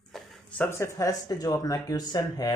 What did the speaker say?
सबसे फर्स्ट जो अपना क्वेश्चन है।